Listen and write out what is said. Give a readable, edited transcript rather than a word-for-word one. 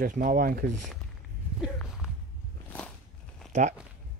Just my one, because that.